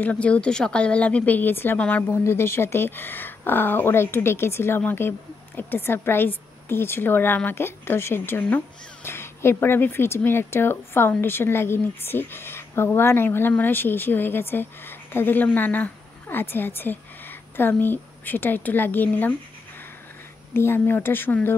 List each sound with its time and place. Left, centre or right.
0.0 s speech: centre
1.8 s speech: left
2.2 s a woman's voice: left
20.5 s a woman's voice: left